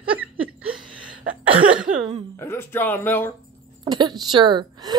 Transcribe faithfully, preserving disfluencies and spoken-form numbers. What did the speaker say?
Is this John Miller? Sure.